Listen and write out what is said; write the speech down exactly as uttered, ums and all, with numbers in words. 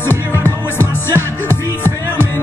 So here I go, it's my shot. Feet fail me.